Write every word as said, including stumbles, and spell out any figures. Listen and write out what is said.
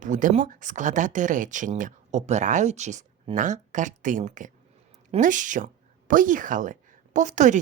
Будемо складати речення, опираючись на картинки. Ну що, поїхали! Повторюйте.